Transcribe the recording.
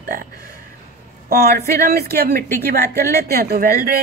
है। और फिर हम इसकी अब मिट्टी की बात कर लेते हैं तो वेल।